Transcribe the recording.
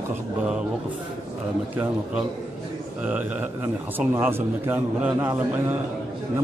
خطبة وقف على المكان وقال يعني حصلنا هذا المكان ولا نعلم أين.